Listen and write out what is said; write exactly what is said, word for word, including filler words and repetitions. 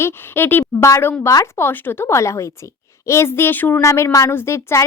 এটি বারংবার স্পষ্টত বলা হয়েছে। এস দিয়ে শুরু নামের মানুষদের চার।